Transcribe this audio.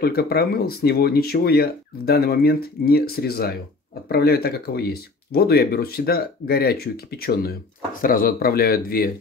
Только промыл, с него ничего я в данный момент не срезаю. Отправляю так, как его есть. Воду я беру всегда горячую, кипяченую. Сразу отправляю 2